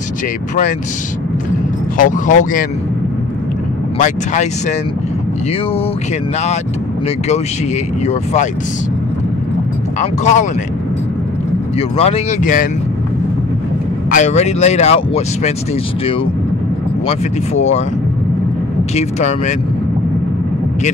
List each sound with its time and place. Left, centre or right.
2.0 s speech: left
4.0 s speech: left
8.0 s speech: left
9.9 s speech: left
12.0 s speech: left
14.1 s speech: left
17.1 s speech: left
18.9 s speech: left